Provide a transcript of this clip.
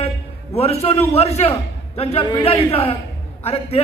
वर्षानुवर्ष त्यांच्या पिढ्या इथं आहेत. अरे ते.